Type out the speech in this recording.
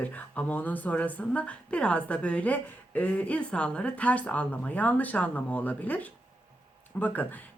Ama onun sonrasında biraz da böyle insanları ters anlama, yanlış anlama olabilir. Bakın.